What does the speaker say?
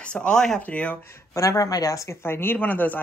So all I have to do whenever at my desk, if I need one of those